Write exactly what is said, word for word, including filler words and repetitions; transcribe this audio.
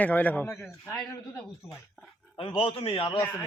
খাও, এটা খাও। আমি বউ তুমি আরো আছে।